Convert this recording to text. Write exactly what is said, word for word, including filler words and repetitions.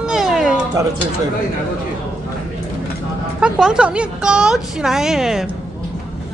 哎，炸的脆脆的。它广场面高起来哎。